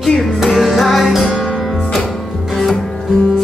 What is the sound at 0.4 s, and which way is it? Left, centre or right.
Music, centre.